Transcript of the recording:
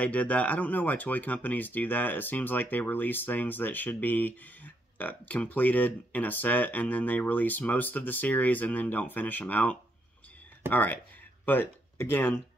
They did that. I don't know why toy companies do that. It seems like they release things that should be completed in a set, and then they release most of the series and then don't finish them out. Alright, but again,